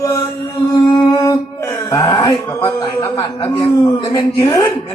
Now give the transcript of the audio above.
ตายก็บ่ตายนำบ้านนำเมือง แต่แม่นยืนแม่